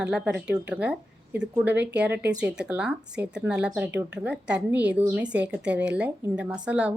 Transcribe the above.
நல்லா பரட்டி விட்ருங்க. இது கூடவே கேரட்டையும் சேர்த்துக்கலாம். சேர்த்துட்டு நல்லா பரட்டி விட்ருங்க. தண்ணி எதுவுமே சேர்க்க தேவையில்லை. இந்த மசாலாவும்.